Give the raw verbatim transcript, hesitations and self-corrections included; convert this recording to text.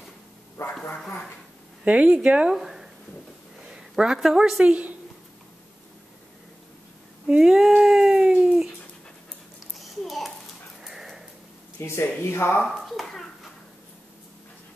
Rock, rock, rock. There you go. Rock the horsey. Yay. Can you say yee-haw? Yeehaw.